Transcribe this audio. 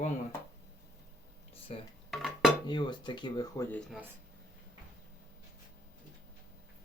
Все. І ось такі виходять у нас.